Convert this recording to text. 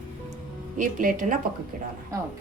ಈ ಪ್ಲೇಟನ್ನು ಪಕ್ಕಕ್ಕಿಡೋಣ. ಓಕೆ.